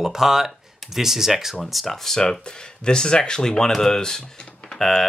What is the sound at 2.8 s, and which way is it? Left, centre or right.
Speech, centre.